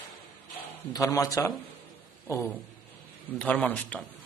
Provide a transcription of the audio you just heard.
ধর্মাচার ও ধর্মানুষ্ঠান।